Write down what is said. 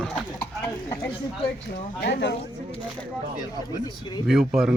View பாருங்க.